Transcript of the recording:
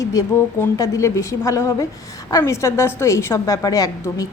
দেবো, কোনটা দিলে বেশি ভালো হবে। আর মিস্টার দাস তো এইসব ব্যাপারে একদমই।